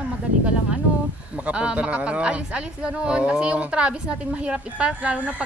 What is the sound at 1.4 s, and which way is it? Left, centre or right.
Speech, right.